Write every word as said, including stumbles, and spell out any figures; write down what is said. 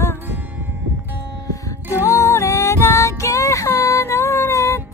どれだけ離れ。